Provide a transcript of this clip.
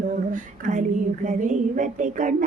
கலியுக தெய்வத்தை கண்ண.